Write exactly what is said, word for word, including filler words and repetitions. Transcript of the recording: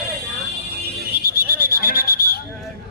என்ன?